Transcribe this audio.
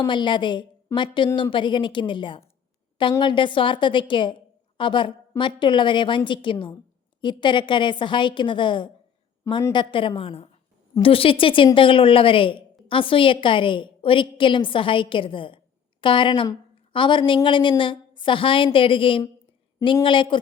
അല്ലാതെ മറ്റൊന്നും പരിഗണിക്കുന്നില്ല. തങ്ങളുടെ സ്വാർത്ഥതയ്ക്ക് അവർ മറ്റുള്ളവരെ വഞ്ചിക്കുന്നു. ഇത്തരക്കാരെ സഹായിക്കുന്നത് മണ്ടത്തരമാണ്. ദുഷിച്ച ചിന്തകളുള്ളവരെ, അസൂയക്കാരെ ഒരിക്കലും സഹായിക്കരുത്. കാരണം അവർ നിങ്ങളിൽ നിന്ന് സഹായം തേടുകയും നിങ്ങളെക്കുറിച്ച്.